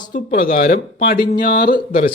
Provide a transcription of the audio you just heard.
വാസ്തുപ്രകാരം പടിഞ്ഞാറ്.